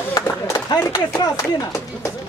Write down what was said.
Хайрике, сразу смена.